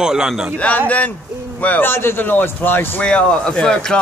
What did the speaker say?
London. London? Well, London's a nice place. We are a third class.